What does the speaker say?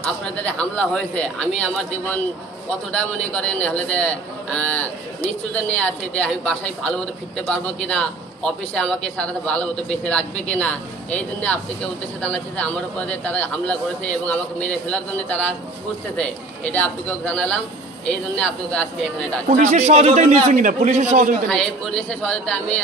আপনাদের হামলা হয়েছে, আমি আমার জীবন কতটা মনে করেন হলে যে নিশ্চয়তা নিয়ে আছে যে আমি বাসায় ভালো মতো ফিরতে পারবো কিনা, অফিসে আমাকে সারা ভালো মতো বেঁচে রাখবে কিনা। এই জন্য আপনাকে উদ্দেশ্যে জানাচ্ছি যে আমার উপরে তারা হামলা করেছে এবং আমাকে মেরে ফেলার জন্য তারা খুঁজতেছে, এটা আপনাকেও জানালাম। এই জন্য আপনাকে আজকে এখানে ডাকা। পুলিশের সহযোগিতা নিয়েছেন কিনা? পুলিশের সহযোগিতা? হ্যাঁ, এই পুলিশের সহযোগিতা আমি।